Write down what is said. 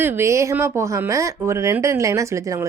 வேகமாக போகாமல் ஒரு ரெண்டு ரெண்டு லைனாக சொல்லித்தரேன் உங்களுக்கு.